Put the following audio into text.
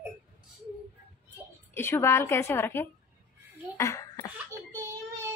Issue बाल कैसे हो रखे?